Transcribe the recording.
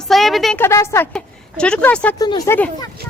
Sayabildiğin kadar say. Çocuklar saklanıyoruz hadi.